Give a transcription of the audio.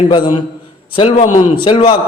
என்பதும் செல்வமும் செல்வாக்கும்.